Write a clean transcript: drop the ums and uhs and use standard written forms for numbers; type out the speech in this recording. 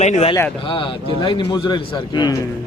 Line झाल्या आता. हा, ते लाईनी मोजरायली सारखी.